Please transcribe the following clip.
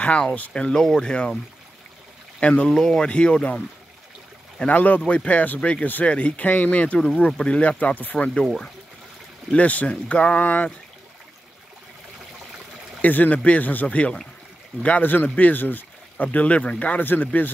House and lowered him, and the Lord healed him. And I love the way Pastor Baker said it. He came in through the roof, but he left out the front door. Listen, God is in the business of healing. God is in the business of delivering. God is in the business.